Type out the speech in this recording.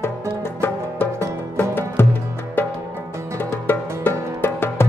(no speech)